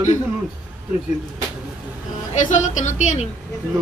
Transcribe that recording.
Unos 300. Ah, eso es lo que no tienen. No.